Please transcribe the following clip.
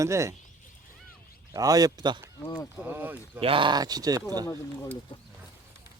근데 아, 예쁘다. 야, 진짜 예쁘다. 조그마한 걸로 또.